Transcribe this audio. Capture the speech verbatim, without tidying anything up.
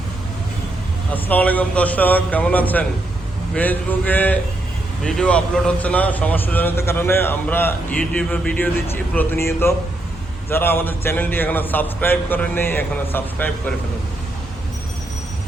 আসসালামু আলাইকুম দর্শক, কেমন আছেন? ফেসবুকে ভিডিও আপলোড হচ্ছে না সমস্যাজনিত কারণে। আমরা ইউটিউবে ভিডিও দিচ্ছি প্রতিনিয়ত। যারা আমাদের চ্যানেলটি এখনো সাবস্ক্রাইব করেননি, এখনো সাবস্ক্রাইব করে ফেলুন।